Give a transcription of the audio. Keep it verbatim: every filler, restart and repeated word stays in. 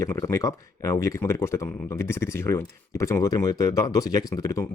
Як, наприклад, мейкап, е, в яких модель коштує там, там від десяти тисяч гривень, і при цьому ви отримуєте, да, досить якісну деталізу-